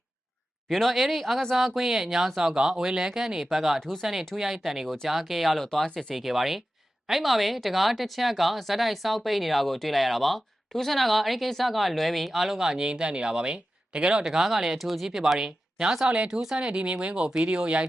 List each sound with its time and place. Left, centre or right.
0.7 s speech: centre
3.8 s speech: centre
4.0 s speech: centre
5.9 s speech: centre
6.1 s speech: centre; by 14.3 s right
14.3 s speech: centre
15.0 s speech: centre; by 16.3 s right
16.3 s speech: centre
16.6 s speech: right